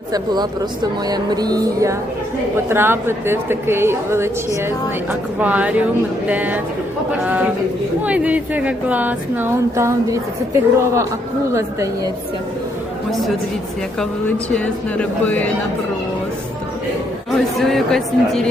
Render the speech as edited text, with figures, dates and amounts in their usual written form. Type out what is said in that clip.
Це була просто моя мрія потрапити в такий величезний акваріум, де ой, дивіться, яка класна. Он там, дивіться, це тигрова акула, здається. Ось, о, дивіться, яка величезна рибина просто. Ось о, якась.